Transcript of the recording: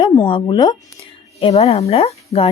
মোয়াগুলো এবার আমরা।